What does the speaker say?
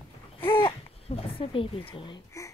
What's the baby doing?